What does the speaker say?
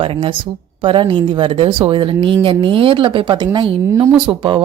பாருங்கள், சூப்பராக நீந்தி வருது. ஸோ இதில் நீங்கள் நேரில் போய் பார்த்தீங்கன்னா இன்னமும் சூப்பராக.